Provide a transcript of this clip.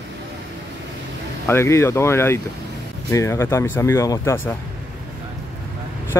Al grito, a tomar un heladito. Miren, acá están mis amigos de Mostaza. Ya.